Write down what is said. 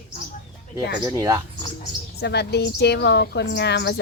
เรียกกันอยู่นี่ละ สวัสดีเจวอคนงามมา